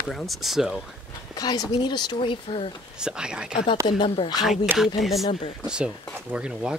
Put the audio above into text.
Grounds. So, guys, we need a story for about the number, how we gave him the number. So we're gonna walk.